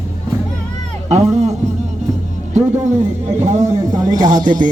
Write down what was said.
আমরা দু দলের খেলোয়াড়ের তালিকা হাতে পেয়ে।